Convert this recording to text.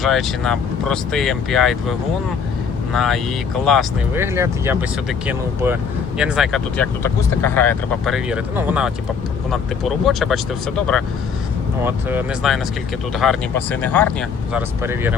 Зважаючи на простий MPI двигун, на її класний вигляд, я би сюди кинув би. Я не знаю, як тут акустика грає, треба перевірити. Ну, вона, типу, робоча, бачите, все добре. От, не знаю, наскільки тут гарні баси, не гарні. Зараз перевіримо.